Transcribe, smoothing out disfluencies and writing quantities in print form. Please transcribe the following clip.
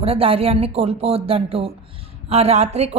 కూడా ధైర్యాన్ని కోల్పోవద్దంటూ ఆ రాత్రి.